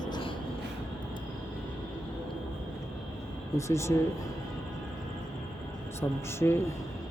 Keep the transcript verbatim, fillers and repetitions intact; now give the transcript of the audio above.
পঁচিশে, ছাব্বিশে।